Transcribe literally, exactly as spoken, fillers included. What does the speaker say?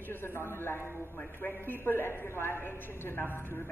Which is a non-aligned movement. When people, and you know, I'm ancient enough to remember.